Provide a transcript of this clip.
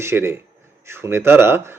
সেরে। শুনে তারা।